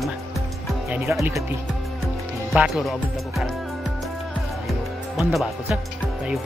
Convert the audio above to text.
यहाँनिर अलिकति बाटोहरू अवरुद्धको कारण यो बन्द भएको छ र यो।